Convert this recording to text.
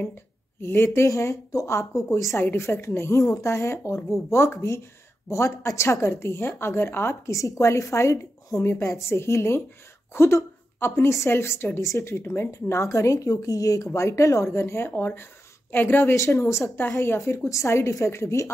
लेते हैं तो आपको कोई साइड इफ़ेक्ट नहीं होता है और वो वर्क भी बहुत अच्छा करती हैं अगर आप किसी क्वालिफाइड होम्योपैथ से ही लें, खुद अपनी सेल्फ स्टडी से ट्रीटमेंट ना करें, क्योंकि ये एक वाइटल ऑर्गन है और एग्रावेशन हो सकता है या फिर कुछ साइड इफ़ेक्ट भी।